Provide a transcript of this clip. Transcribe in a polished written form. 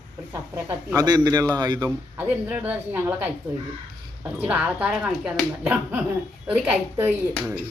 ഒരു ചപ്രക്കത്തി. അതെന്തിനുള്ള ആയുധം? അത് എന്തിനാ വെച്ചാൽ ഞങ്ങളെ കൈത്തൊഴി. അത് ആൾക്കാരെ കാണിക്കാനൊന്നല്ല, ഒരു കൈത്തൊഴി.